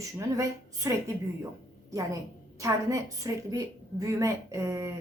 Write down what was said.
Düşünün ve sürekli büyüyor. Yani kendine sürekli bir büyüme.